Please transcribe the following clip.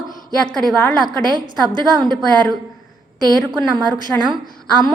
ఎక్కడి వాళ్ళు అక్కడే స్తబ్దుగా ఉండిపోయారు. తేరుకున్న మరుక్షణం అమ్ము.